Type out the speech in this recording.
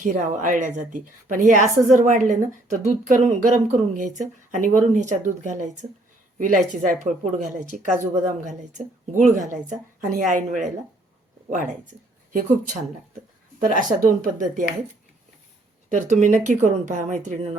खीर आळल्या जाते. पण हे असं जर वाढलं ना तर दूध करून गरम करून घ्यायचं आणि वरून ह्याच्यात दूध घालायचं, विलायची जायफळ पूड घालायची, काजू बदाम घालायचं, गूळ घालायचा आणि हे ऐन वेळेला वाढायचं. हे खूप छान लागतं. तर अशा दोन पद्धती आहेत, तर तुम्ही नक्की करून पहा मैत्रिणींनो.